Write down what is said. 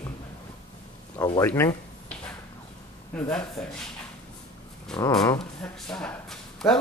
A lightning? No, that thing. I don't know. What the heck's that? That